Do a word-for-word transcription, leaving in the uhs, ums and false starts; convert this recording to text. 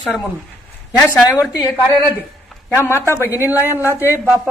Sir म्हणून या शाळेवरती हे कार्यरत आहे. या माता भगिनींना यांना ते बाप.